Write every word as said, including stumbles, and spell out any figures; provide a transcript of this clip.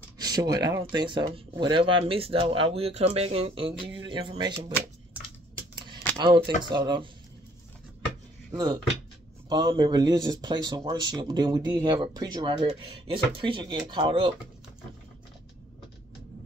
Short. I don't think so. Whatever I missed, though, I will come back and, and give you the information, but I don't think so, though. Look, bomb in religious place of worship. Then we did have a preacher right here. It's a preacher getting caught up.